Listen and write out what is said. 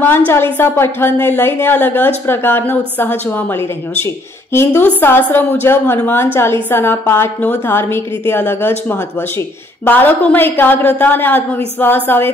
હનુમાન ચાલીસા પઠનને લઈને અલગ જ પ્રકારનો ઉત્સાહ જોવા મળી રહ્યો છે. હિન્દુ શાસ્ત્ર મુજબ હનુમાન ચાલીસાના પાઠનો ધાર્મિક રીતે અલગ જ મહત્વ છે. બાળકોમાં એકાગ્રતા અને આત્મવિશ્વાસ આવે.